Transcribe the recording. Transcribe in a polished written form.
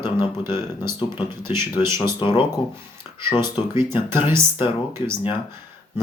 Вона буде наступного 2026 року, 6 квітня, 300 років з дня.